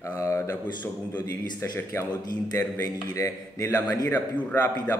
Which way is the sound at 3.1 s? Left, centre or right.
Left.